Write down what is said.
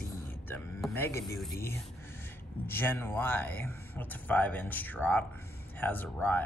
The Megaduty Gen Y with the 5-inch drop has arrived.